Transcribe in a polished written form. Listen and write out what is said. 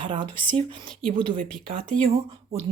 Градусів і буду випікати його.